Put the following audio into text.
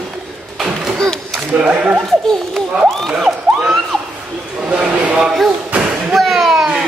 You got a anchor? Yeah. I'm done.